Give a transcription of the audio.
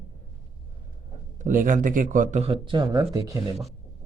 তাহলে এখান থেকে কত হচ্ছে আমরা দেখে নেব।